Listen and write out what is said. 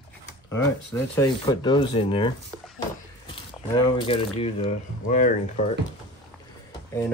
All right, so that's how you put those in there. Now we got to do the wiring part. And